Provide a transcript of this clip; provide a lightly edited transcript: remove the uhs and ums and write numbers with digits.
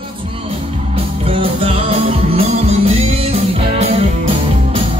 Fell down on my knees.